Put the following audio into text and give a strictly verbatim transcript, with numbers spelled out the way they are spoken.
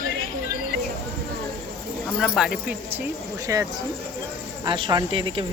আমরা বাড়ি ফিরছি, বসে আছি, আর সন্টি এদিকে।